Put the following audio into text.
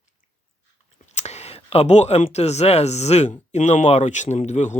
Або МТЗ з іномарочним двигуном.